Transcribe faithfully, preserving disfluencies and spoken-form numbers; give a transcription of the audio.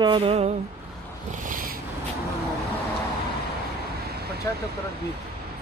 Початок робіт.